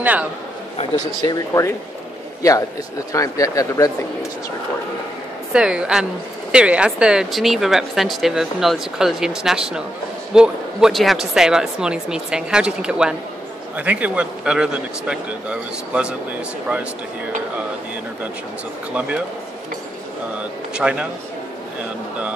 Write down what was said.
Now? Does it say recording? Yeah, it's the time that the red thing means it's recording. So, Thirii, as the Geneva representative of Knowledge Ecology International, what do you have to say about this morning's meeting? How do you think it went? I think it went better than expected. I was pleasantly surprised to hear the interventions of Colombia, China, and